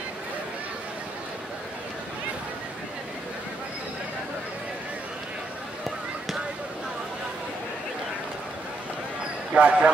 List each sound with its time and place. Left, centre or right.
9.5 s speech: right